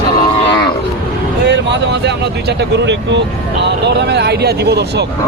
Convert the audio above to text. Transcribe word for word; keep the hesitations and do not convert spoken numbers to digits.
তো এর মাঝে মাঝে আমরা দুই চারটা গরুর একটু আহ, দরদামের আইডিয়া দিব দর্শক।